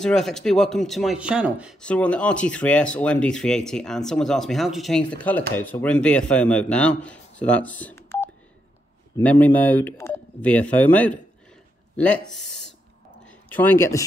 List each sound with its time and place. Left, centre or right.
0.0 s a man's voice: centre
12.4 s a sound: centre
13.3 s speech: centre